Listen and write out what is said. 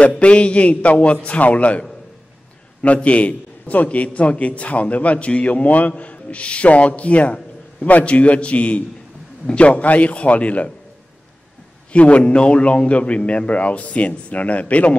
Peb yeej tau ua txhaum lawm no ces txoj kev txhaum ntawd Vajtswv yuav muab so kiag, Vajtswv yuav tsis nco qab ib qho li lawm. He will no longer remember our sins no. Peb los.